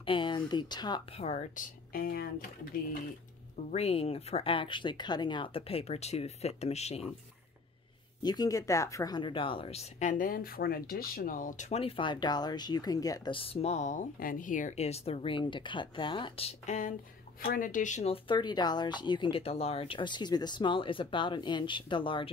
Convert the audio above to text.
and the top part and the ring for actually cutting out the paper to fit the machine. You can get that for $100. And then for an additional $25, you can get the small, and here is the ring to cut that. And for an additional $30, you can get the large, or excuse me, the small is about an inch, the large